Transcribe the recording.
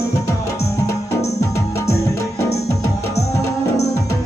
(no speech)